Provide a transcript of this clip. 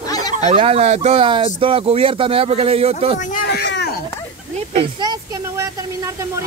Allá toda cubierta, no, porque le dio todo. Ni pensé que me voy a terminar de morir.